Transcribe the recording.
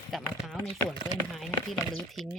กับมะพร้าวในสวนกล้วยไม้นะที่เรารื้อทิ้ง